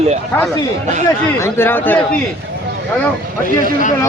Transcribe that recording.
86, 88, 88, હાલો, 88 રૂપિયા.